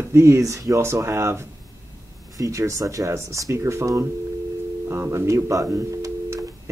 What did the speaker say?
With these, you also have features such as a speakerphone, a mute button,